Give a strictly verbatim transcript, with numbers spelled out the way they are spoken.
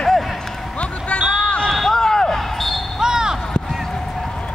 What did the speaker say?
Mogę teraz!